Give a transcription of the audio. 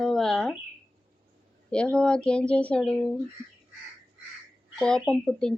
యెహోవాకి ఏం చేశాడు? కోపం.